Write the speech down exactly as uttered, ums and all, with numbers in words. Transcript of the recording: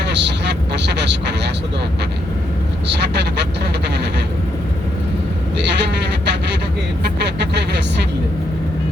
সাপ বসবাস করে, আসা যাওয়া করে, সাপের গর্তের মতো মনে হইল। তো এই জন্য উনি পাগড়িটাকে টুকরো টুকরো করে ছিঁড়লেন।